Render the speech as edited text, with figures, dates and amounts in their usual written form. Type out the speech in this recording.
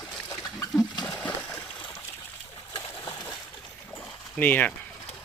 นี่ฮะ